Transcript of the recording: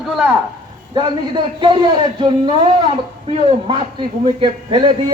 যারা নিজেদের ক্যারিয়ারের জন্য প্রিয় মাতৃভূমিকে ফেলে দিয়ে।